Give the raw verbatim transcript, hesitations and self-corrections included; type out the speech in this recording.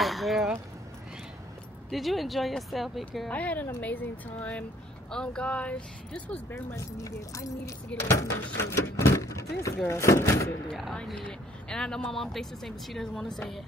Girl, did you enjoy yourself, big girl? I had an amazing time. Um, guys, this was very much needed. I needed to get away from those children. This girl's so silly, y'all. I need it. And I know my mom thinks the same, but she doesn't want to say it.